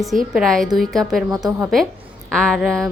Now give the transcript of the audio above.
প্রায় 2 কাপের মতো হবে। আর